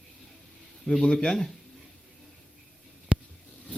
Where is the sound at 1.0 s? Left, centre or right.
Left.